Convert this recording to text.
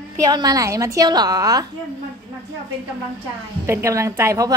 พี่ออนมาไหนมาเที่ยวเหรอ เที่ยวมาเที่ยวเป็นกำลังใจ เป็นกำลังใจเพราะ